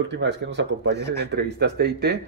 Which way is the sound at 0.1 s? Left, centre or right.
Right.